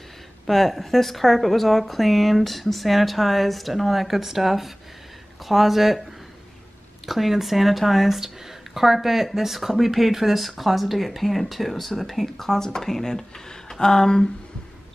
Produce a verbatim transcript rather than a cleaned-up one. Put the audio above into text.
But this carpet was all cleaned and sanitized and all that good stuff. Closet, clean and sanitized. Carpet, this we paid for this closet to get painted too, so the paint closet's painted. Um,